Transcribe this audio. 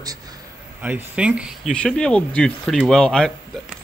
I think you should be able to do pretty well.